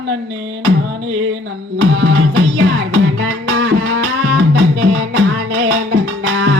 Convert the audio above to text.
நன்னே நானே நன்னா. செய்யார் நன்னா தன்னே நானே நன்னா.